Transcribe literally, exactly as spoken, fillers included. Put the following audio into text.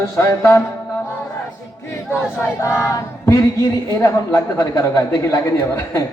শয়তান। পীরগিরি এরকম লাগতে পারে কারো গায়ে, দেখি লাগেনি আবার।